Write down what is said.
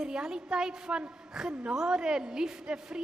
Realiteit van genade, liefde, vrede.